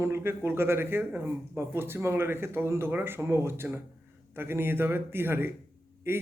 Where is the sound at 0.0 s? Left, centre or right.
Right.